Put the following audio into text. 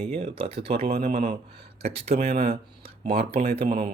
అతి త్వరలోనే మనం ఖచ్చితమైన మార్పులను అయితే మనం.